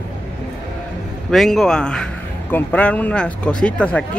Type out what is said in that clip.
Vengo a comprar unas cositas aquí.